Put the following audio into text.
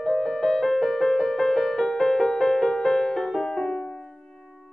(no speech)